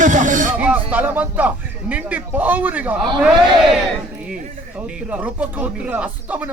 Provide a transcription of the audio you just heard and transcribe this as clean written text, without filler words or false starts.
ఈ స్థలమంతా నిండి పోవునుగా. నీ కృపకు, నీ హస్తమున.